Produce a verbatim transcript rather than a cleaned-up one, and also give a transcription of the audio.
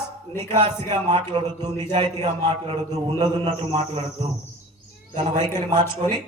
నికార్సిగా మాట్లాడొద్దు, నిజాయితీగా మాట్లాడొద్దు, ఉన్నదున్నట్టు మాట్లాడొద్దు. తన వైఖరి మార్చుకొని.